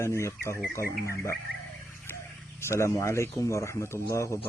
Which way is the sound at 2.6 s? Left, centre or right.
Left.